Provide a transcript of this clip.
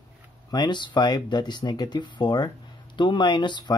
Minus 5, that is negative 4. 2 minus 5,